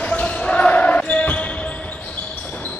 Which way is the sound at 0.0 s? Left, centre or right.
Left.